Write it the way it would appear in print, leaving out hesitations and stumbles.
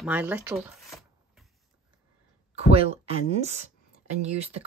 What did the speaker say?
my little quill ends and use the